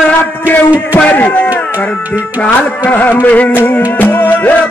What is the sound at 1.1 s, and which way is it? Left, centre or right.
Music, left.